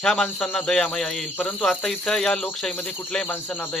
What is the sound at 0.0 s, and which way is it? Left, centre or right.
Speech, centre.